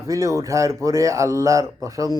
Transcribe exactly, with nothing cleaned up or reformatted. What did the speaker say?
মাহফিলে ওঠার পরে আল্লাহর প্রসঙ্গ।